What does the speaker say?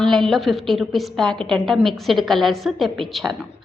ఆన్లైన్లో 50 rupees packet అంట, mixed colours తెప్పించాను.